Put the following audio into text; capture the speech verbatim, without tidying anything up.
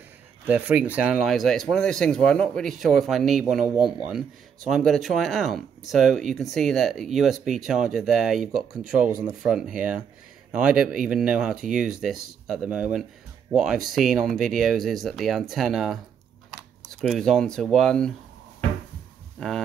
The frequency analyzer, it's one of those things where I'm not really sure if I need one or want one, so I'm gonna try it out. So you can see that U S B charger there, you've got controls on the front here. Now I don't even know how to use this at the moment. What I've seen on videos is that the antenna screws onto one,